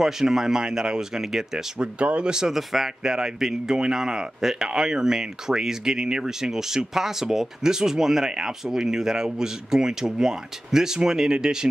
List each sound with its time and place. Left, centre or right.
0.0 s speech: centre
1.8 s speech: right
2.5 s speech: centre
3.0 s speech: centre